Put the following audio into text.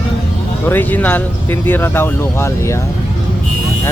Original, tindera daw local, yan.